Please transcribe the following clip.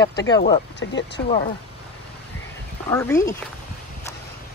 Have to go up to get to our RV.